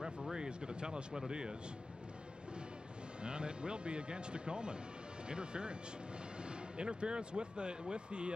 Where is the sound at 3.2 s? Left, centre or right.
Right.